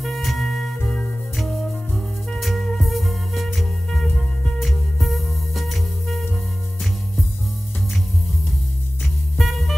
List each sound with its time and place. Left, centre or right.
0.0 s music: centre
0.8 s music: centre
2.4 s music: centre
9.0 s music: centre